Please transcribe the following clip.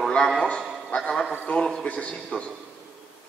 Controlamos, va a acabar con todos los pececitos.